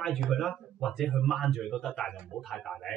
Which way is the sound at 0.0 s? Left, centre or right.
Centre.